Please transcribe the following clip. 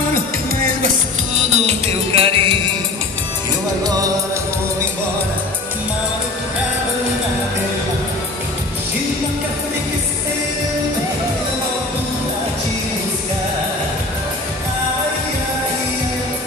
Mas gosto do teu carinho. Eu agora vou embora, moro pra banda de lá. Chinoca fica esperando, eu volto pra te buscar. Ai, ai, ai.